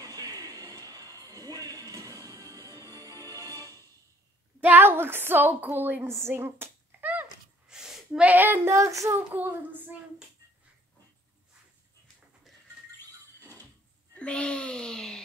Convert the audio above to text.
That looks so cool in sync. Man, that looks so cool in sync. Man.